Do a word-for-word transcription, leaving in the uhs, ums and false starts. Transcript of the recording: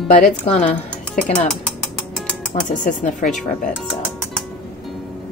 But it's gonna thicken up once it sits in the fridge for a bit, so.